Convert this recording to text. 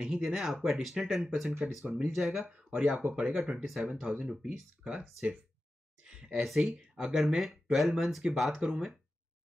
नहीं देना है, आपको एडिशनल 10% का डिस्काउंट मिल जाएगा और ये आपको पड़ेगा 27,000 रुपीज़ का सिर्फ। ऐसे ही अगर मैं 12 मंथ्स की बात करूं मैं,